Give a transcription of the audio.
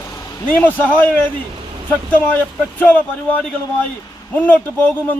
നിയമസഹായവേദി ശക്തമായ പ്രക്ഷോഭ പരിപാടികളുമായി മുന്നോട്ട് പോകുമെന്ന്.